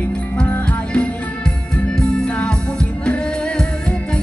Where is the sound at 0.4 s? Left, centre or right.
Centre.